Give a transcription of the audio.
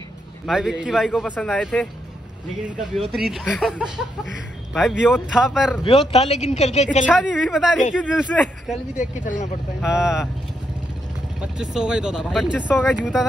भाई विक्की भाई को पसंद आए थे, लेकिन इनका ब्योत नहीं था। भाई ब्योत था पर ब्योत था, लेकिन कल के इच्छा नहीं हुई, पता नहीं क्यों दिल से। कल भी देख के चलना पड़ता है। हाँ। 2500 का ही तो था भाई। 2500 का जूता था।